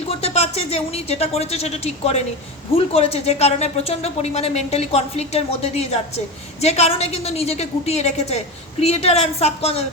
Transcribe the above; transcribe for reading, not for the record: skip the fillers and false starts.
করতে পারছে যে উনি যেটা করেছে সেটা ঠিক করেনি, ভুল করেছে, যে কারণে প্রচণ্ড পরিমাণে মেন্টালি কনফ্লিক্টের মধ্যে দিয়ে যাচ্ছে, যে কারণে কিন্তু নিজেকে গুটিয়ে রেখেছে। Creator and sub.